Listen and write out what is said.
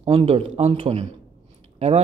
14. Antonym.